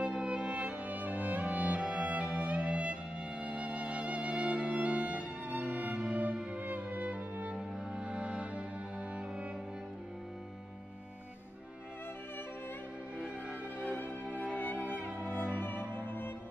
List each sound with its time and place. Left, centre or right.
0.0 s music: centre
4.1 s violin: right
6.5 s music: right
7.5 s music: centre
13.2 s music: centre
14.5 s music: left
14.8 s music: right
15.5 s music: left